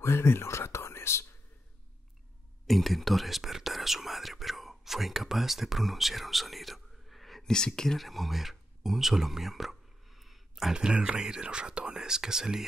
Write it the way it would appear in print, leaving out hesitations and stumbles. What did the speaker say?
Vuelven los ratones. Intentó despertar a su madre, pero fue incapaz de pronunciar un sonido, ni siquiera de mover un solo miembro. Al ver al rey de los ratones que salía.